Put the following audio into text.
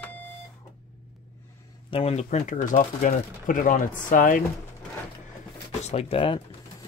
Then when the printer is off, we're going to put it on its side, just like that.